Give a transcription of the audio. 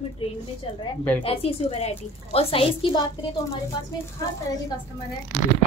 में ट्रेंड में चल रहा है, ऐसी ऐसी वैरायटी। और साइज की बात करें तो हमारे पास में हर तरह के कस्टमर है।